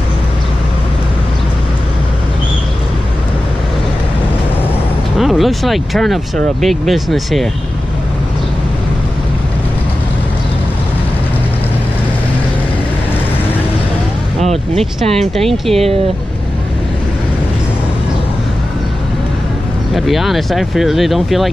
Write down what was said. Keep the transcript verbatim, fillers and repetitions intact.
Oh, looks like turnips are a big business here. Oh, next time, thank you. Gotta be honest, I really don't feel like